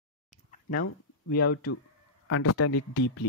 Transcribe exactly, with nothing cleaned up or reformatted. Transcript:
Now we have to understand it deeply.